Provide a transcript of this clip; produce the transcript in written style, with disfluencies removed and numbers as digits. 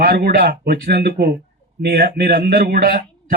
వారు కూడా వచ్చినందుకు మీరందరూ కూడా.